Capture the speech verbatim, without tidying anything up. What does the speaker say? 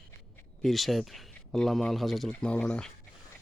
পীর সাহেব আল্লামা আল হজরত মাওলানা।